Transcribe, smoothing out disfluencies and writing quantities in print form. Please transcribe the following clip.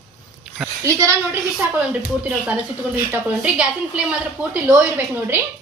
ಈ ತರ ನೋಡ್ರಿ ಹಿಟ್ಟು ಹಾಕೊಳ್ಳೋಣ್ರಿ. ಪೂರ್ತಿ ನಾವು ಕಲಸಿಟ್ಕೊಂಡು ಹಿಟ್ಟು ಹಾಕೊಳ್ಳೋಣ್ರಿ. ಗ್ಯಾಸಿನ ಫ್ಲೇಮ್ ಮಾತ್ರ ಪೂರ್ತಿ ಲೋ ಇರ್ಬೇಕು ನೋಡ್ರಿ.